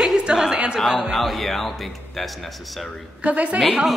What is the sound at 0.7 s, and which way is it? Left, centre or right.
Speech, centre.